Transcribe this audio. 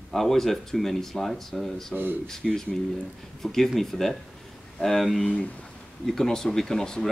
I always have too many slides, so excuse me, forgive me for that. We can also.